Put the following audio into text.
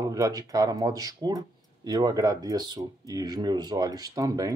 Já de cara modo escuro. Eu agradeço e os meus olhos também.